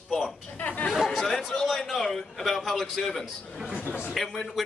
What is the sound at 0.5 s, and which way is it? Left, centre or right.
Speech, left.